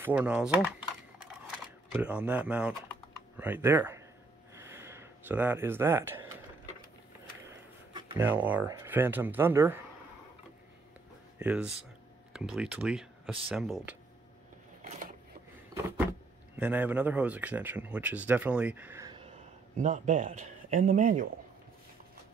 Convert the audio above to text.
Floor nozzle, put it on that mount right there. So that is that. Now our Phantom Thunder is completely assembled. And I have another hose extension, which is definitely not bad. And the manual.